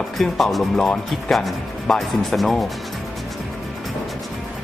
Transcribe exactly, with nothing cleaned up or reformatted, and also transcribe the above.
เครื่องเป่าลมร้อนฮิกกัน บาย ซินซาโน่